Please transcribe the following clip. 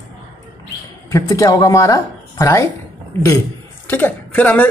Fifth क्या होगा हमारा? फ्राइडे, ठीक है। फिर हमें